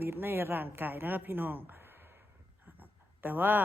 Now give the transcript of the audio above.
ในร่างกายนะครับพี่น้อง แต่ว่า